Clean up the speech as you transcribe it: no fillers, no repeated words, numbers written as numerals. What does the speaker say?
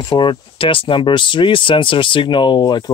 For test number 3, sensor signal like